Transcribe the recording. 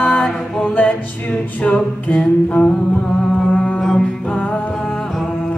Won't let you choke and.